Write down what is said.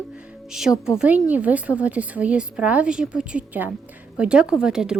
Що повинні висловити свої справжні почуття, подякувати.